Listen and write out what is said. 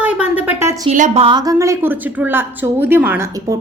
ബന്ധപ്പെട്ട ചില ഭാഗങ്ങളെ കുറിച്ചിട്ടുള്ള ചോദ്യമാണ് ഇപ്പോൾ.